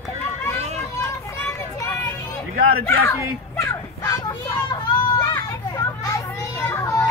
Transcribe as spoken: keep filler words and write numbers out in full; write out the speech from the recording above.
You got it, Jackie.